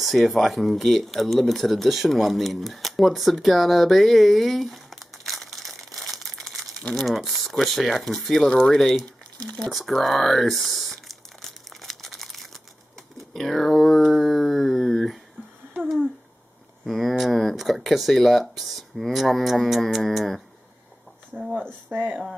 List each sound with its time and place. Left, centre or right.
0.0 s speech: centre
6.0 s crumpling: centre
6.8 s speech: centre
7.1 s speech: centre
11.7 s crumpling: centre
13.2 s speech: centre
16.8 s speech: centre
21.3 s speech: right